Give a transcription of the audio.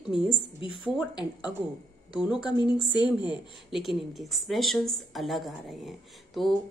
Means before and ago दोनों का meaning same है, लेकिन इनके एक्सप्रेशंस अलग आ रहे हैं। तो।